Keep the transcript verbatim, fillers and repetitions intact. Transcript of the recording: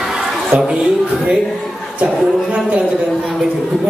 ตอนนี้เค้กจากมือทุกท่านกำลังจะเดินทางไปถึงคุณแม่